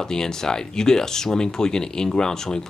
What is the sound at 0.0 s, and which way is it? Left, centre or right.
Speech, centre.